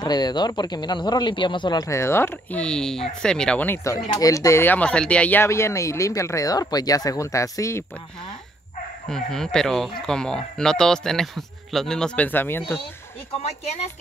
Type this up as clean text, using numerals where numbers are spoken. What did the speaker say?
Alrededor, porque mira, nosotros limpiamos solo alrededor y se mira bonito. Se mira bonito. El de, digamos, el de allá viene y limpia alrededor, pues ya se junta así, pues. Pero como no todos tenemos los mismos pensamientos. Sí, y como hay quienes